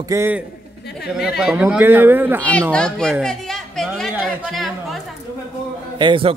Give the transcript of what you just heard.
¿Qué? ¿Cómo que de verdad? Ah, no, pues. Eso.